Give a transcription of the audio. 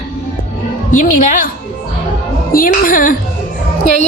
ยิ้มอีกแล้ว ยิ้ม อย่า